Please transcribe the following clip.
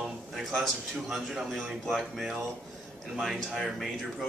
In a class of 200, I'm the only black male in my entire major program.